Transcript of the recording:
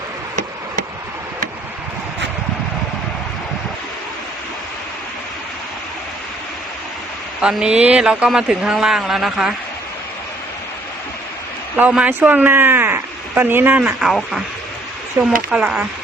ตอนนี้เราก็มาถึงข้างล่างแล้วนะคะ เรามาช่วงหน้า ตอนนี้หน้าหนาวค่ะ ช่วงมกรา